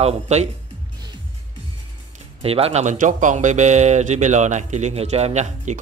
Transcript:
Hơn một tí. Thì bác nào mình chốt con BB JBL này thì liên hệ cho em nha. Chỉ.